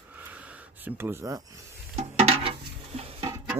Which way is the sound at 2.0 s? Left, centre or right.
Right.